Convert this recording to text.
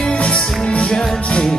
This and judge me.